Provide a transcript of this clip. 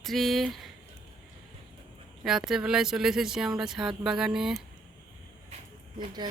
রাত্রেবেলায় চলে এসেছি আমরা ছাদ বাগানে।